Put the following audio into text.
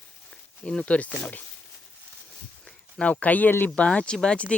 ಇನ್ನು ತೋರಿಸ್ತೇನೆ ನೋಡಿ. ನಾವು ಕೈಯಲ್ಲಿ ಬಾಚಿ ಬಾಚಿ.